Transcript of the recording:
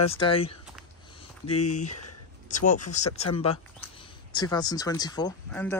Thursday, the 12th of September 2024, and